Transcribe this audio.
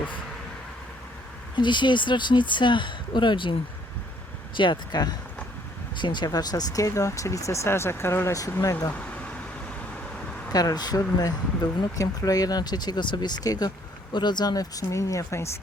Dzisiaj jest rocznica urodzin dziadka księcia warszawskiego, czyli cesarza Karola VII. Karol VII był wnukiem króla Jana III Sobieskiego, urodzony w Przemienienia Pańskiego.